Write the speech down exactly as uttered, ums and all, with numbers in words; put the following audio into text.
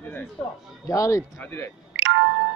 Garib.